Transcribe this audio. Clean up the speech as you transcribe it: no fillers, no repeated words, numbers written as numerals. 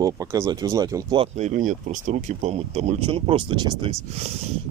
Показать, узнать, он платный или нет, просто руки помыть там или что, ну просто чисто из.